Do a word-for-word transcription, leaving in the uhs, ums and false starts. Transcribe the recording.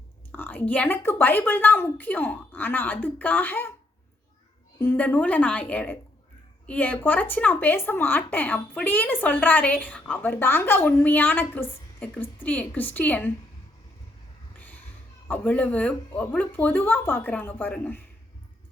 எனக்கு பைபிள் தான் முக்கியம், ஆனால் அதுக்காக இந்த நூலை நான் குறைச்சி நான் பேச மாட்டேன் அப்படின்னு சொல்கிறாரே, அவர் தாங்க உண்மையான கிறிஸ் கிறிஸ்டிய கிறிஸ்டியன். அவ்வளவு அவ்வளோ பொதுவாக பார்க்குறாங்க பாருங்க.